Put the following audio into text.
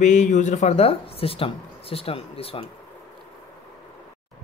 Be used for the system this one.